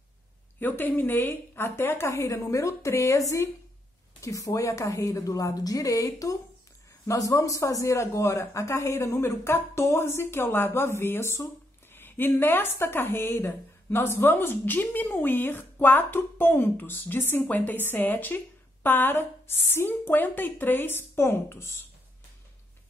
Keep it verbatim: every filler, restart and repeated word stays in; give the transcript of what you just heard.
Eu terminei até a carreira número treze, que foi a carreira do lado direito. Nós vamos fazer agora a carreira número quatorze, que é o lado avesso. E nesta carreira, nós vamos diminuir quatro pontos, de cinquenta e sete para cinquenta e três pontos.